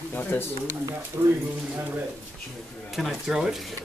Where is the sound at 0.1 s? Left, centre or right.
Left.